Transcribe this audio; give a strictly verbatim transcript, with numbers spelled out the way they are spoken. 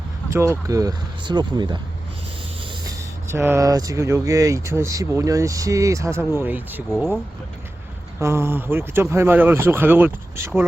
쪽 그 슬로프입니다. 자, 지금 요게 이천십오 년식 사삼공 에이치고, 아, 우리 구 점 팔 마력을 좀 가벼운 걸 싣고.